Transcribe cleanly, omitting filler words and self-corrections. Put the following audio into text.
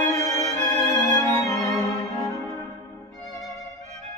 (no speech)